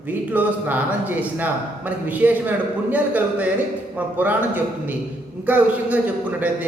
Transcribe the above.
వీటిలో స్నానం చేసినా మనకి విశేషమైన పుణ్యాలు కలుగుతాయని మన పురాణం చెప్తుంది. ఇంకా విషయంగా చెప్పుకున్నట్టయితే.